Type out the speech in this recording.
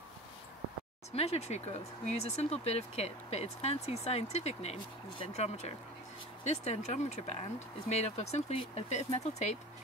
To measure tree growth, we use a simple bit of kit, but its fancy scientific name is dendrometer. This dendrometer band is made up of simply a bit of metal tape